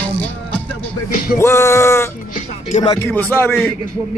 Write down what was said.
What? Get my Kemosabe.